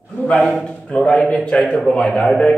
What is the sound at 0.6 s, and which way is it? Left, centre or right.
A man's voice, left.